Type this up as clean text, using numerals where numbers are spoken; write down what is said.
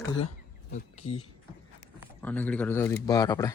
છે બાકી આને ઘડી કરવા જવા બહાર આપણે.